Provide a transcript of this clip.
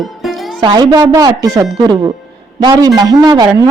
సాయిబాబా అట్టి సద్గురువు. వారి మహిమ.